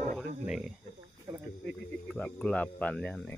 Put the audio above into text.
Nih, gelap-gelapan ya nih.